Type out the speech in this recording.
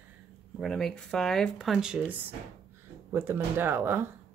We're going to make 5 punches with the mandala.